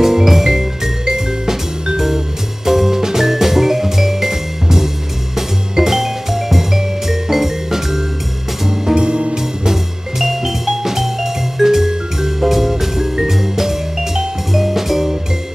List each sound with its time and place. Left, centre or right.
0.0 s music: centre
8.9 s music: right
9.7 s music: centre